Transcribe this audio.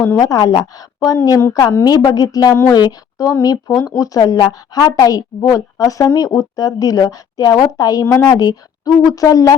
फोनवर आला. पण नेमका मी बघितल्यामुळे तो मी फोन उचलला. "हा ताई, बोल," असं मी उत्तर दिलं. त्यावर ताई म्हणाली, "तू उचललास.